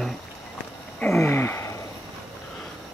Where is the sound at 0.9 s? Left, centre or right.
Left.